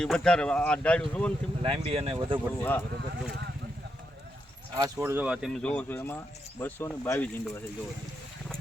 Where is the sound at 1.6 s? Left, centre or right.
Right.